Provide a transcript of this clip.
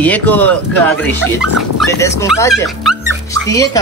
Că a greșit. Vedeți cum face? Știe că